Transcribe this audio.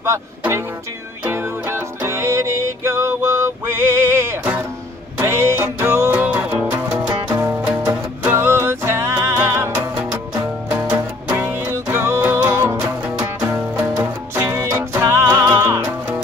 Take to you, just let it go away. They know the time will go. Tick tock.